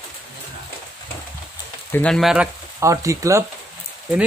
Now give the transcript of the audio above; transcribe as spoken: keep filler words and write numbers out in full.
Dengan merek Audi Club. Ini.